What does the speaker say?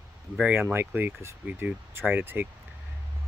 Very unlikely, because we do try to take